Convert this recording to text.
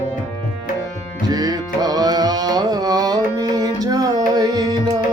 যেথায় আমি যাই না।